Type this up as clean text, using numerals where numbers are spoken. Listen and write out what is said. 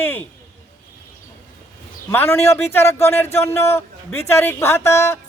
মাননীয় বিচারকগণের জন্য বিচারিক ভাতা।